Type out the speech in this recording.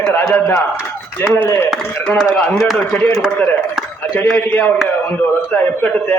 ರಾಜಾಜ್ಞ ಜೈಲಿನಲ್ಲಿ ಕರ್ಕೊಂಡೋದಾಗ 12 ಚಡಿ ಏಟು ಕೊಡ್ತಾರೆ. ಆ ಚಡಿ ಏಟಿಗೆ ಅವ್ರಿಗೆ ಒಂದು ರಕ್ತ ಎಪ್ಪಟ್ಟುತ್ತೆ.